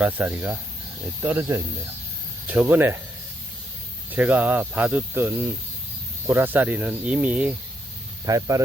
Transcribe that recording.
보라싸리가 떨어져 있네요. 저번에 제가 봐뒀던 보라싸리는 이미 발빠른.